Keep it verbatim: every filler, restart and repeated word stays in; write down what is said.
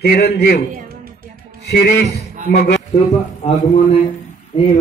ચિરંજીવ શિરીષ મગર. શુભ આગમન.